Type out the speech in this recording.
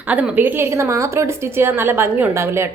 അത് വീട്ടിലിരിക്കുന്ന മാത്രമായിട്ട് സ്റ്റിച്ച് ചെയ്താൽ നല്ല ഭംഗി ഉണ്ടാവില്ല കേട്ടോ.